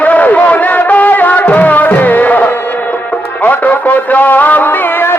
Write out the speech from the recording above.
মনে দয়া করে অটুকু জল দিয়ে।